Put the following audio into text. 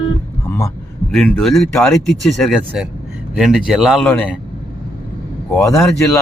అమ్మ 2 రోజులకి టారెత్తిచ్చేశారు కదా సార్, 2 జిల్లాల్లోనే. గోదావరి జిల్లా.